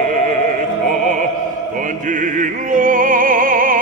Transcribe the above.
Cantillo.